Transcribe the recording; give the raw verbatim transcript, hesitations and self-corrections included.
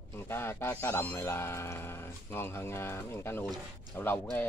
Cá cá cá đồng này là ngon hơn mấy con cá nuôi. Lâu lâu cái.